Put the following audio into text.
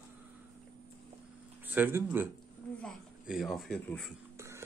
Sevdin mi? Güzel. İyi, afiyet olsun.